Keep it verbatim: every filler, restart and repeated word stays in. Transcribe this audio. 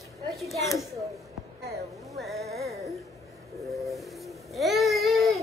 Where's your dinosaur?